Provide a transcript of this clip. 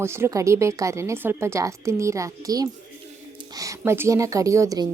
ಮೊಸರು ಕಡಿಬೇಕಾದ್ರೇ ಸ್ವಲ್ಪ ಜಾಸ್ತಿ ನೀರು ಹಾಕಿ ಮಜ್ಜಿಗೆನ ಕಡಿಯೋದ್ರಿಂದ.